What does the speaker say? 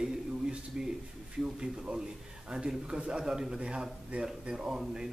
It used to be few people only, and because other, they have their own.